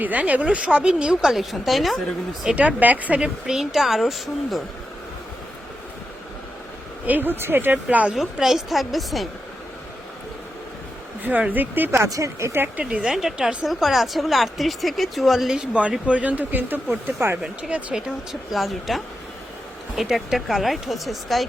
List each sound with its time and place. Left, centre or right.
0.0 s speech: right; by 2.0 s centre
2.6 s speech: right
3.2 s speech: centre
7.0 s speech: right
7.9 s speech: right
8.1 s speech: centre
11.2 s speech: right
11.9 s speech: right
12.8 s speech: centre
13.1 s speech: centre
15.5 s speech: right
17.4 s speech: right
18.5 s speech: centre